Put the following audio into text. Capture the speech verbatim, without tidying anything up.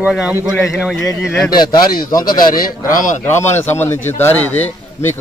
అంటే దారి దొంగ దారి, గ్రామ గ్రామానికి సంబంధించిన దారి ఇది. మీకు.